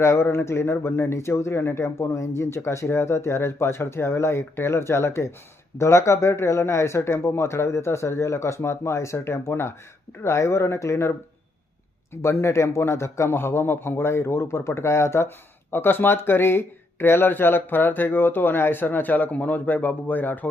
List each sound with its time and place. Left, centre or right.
0.0 s speech: left
12.1 s speech: left